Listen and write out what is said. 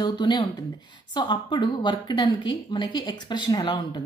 అవుతూనే ఉంటుంది. సో అప్పుడు వర్క్ డన్కి మనకి ఎక్స్ప్రెషన్ ఎలా ఉంటుంది?